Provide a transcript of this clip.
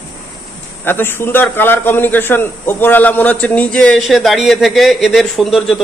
এত সুন্দর colour communication, ওপরওয়ালা মনে হচ্ছে নিজে এসে দাঁড়িয়ে থেকে এদের সৌন্দর্য।